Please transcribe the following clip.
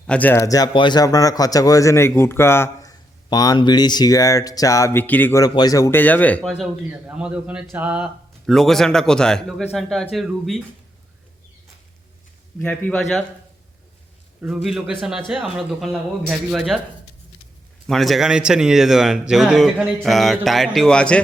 আচ্ছা, যা পয়সা আপনারা খরচা করেছেন এই গুটকা, পান, বিড়ি, সিগারেট, চা বিক্রি করে পয়সা উঠে যাবে? পয়সা উঠে যাবে। আমাদের ওখানে চা। লোকেশনটা কোথায়? লোকেশানটা আছে রুবি ভিআইপি বাজার, রুবি লোকেশান আছে। আমরা দোকান লাগাবো ভিআইপি বাজার। মানে যেখানে ইচ্ছা নিয়ে যেতে পারেন, যেহেতু যেখানে ইচ্ছা নিয়ে যেতে টায়ার টিউব আছে।